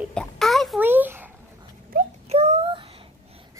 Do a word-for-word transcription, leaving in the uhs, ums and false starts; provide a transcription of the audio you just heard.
Ivory. Big girl.